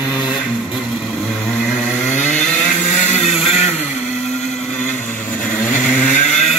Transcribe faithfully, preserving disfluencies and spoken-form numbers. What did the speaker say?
(no speech)